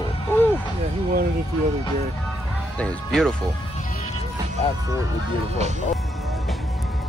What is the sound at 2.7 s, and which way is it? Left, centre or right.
Speech, centre.